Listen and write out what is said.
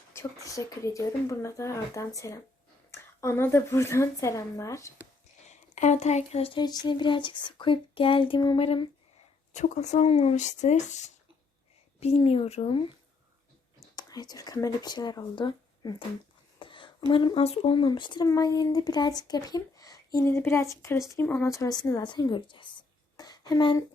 Çok teşekkür ediyorum. Buna da oradan selam. Ona da buradan selamlar. Evet arkadaşlar, içine birazcık su koyup geldim. Umarım çok az olmamıştır. Bilmiyorum. Ay dur, kamera bir şeyler oldu. Hı, tamam. Umarım az olmamıştır ama ben yine de birazcık yapayım. Yine de birazcık karıştırayım. Ondan sonrasını zaten göreceğiz. Hemen.